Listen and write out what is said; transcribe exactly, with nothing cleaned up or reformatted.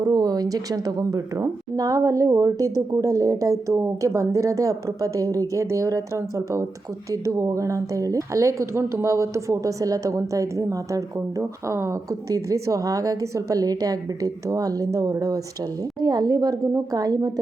ಅವರು ಇಂಜೆಕ್ಷನ್ ತೊಗೊಂಡ್ಬಿಟ್ರು. ನಾವಲ್ಲಿ ಹೊರಟಿದ್ದು ಕೂಡ ಲೇಟ್ ಆಯಿತು. ಓಕೆ, ಬಂದಿರೋದೇ ಅಪರೂಪ ದೇವರಿಗೆ. ದೇವ್ರ ಹತ್ರ ಒಂದು ಸ್ವಲ್ಪ ಹೊತ್ತು ಕೂತಿದ್ದು ಹೋಗೋಣ ಅಂತ ಹೇಳಿ ಅಲ್ಲೇ ಕೂತ್ಕೊಂಡು ತುಂಬ ಹೊತ್ತು ಫೋಟೋಸ್ ಎಲ್ಲ ತೊಗೊತಾ ಇದ್ವಿ, ಮಾತಾಡಿಕೊಂಡು ಕೂತಿದ್ವಿ. ಸೊ ಹಾಗಾಗಿ ಸ್ವಲ್ಪ ಲೇಟೇ ಆಗಿಬಿಟ್ಟಿತ್ತು ಅಲ್ಲಿಂದ ಹೊರಡೋ ಅಷ್ಟರಲ್ಲಿ. ಅಲ್ಲಿವರೆಗೂ ಕಾಯಿ ಮತ್ತು.